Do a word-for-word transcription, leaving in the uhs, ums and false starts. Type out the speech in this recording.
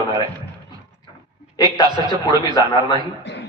होणार आहे. एक तासाच्या पुढे मी जाणार नाही.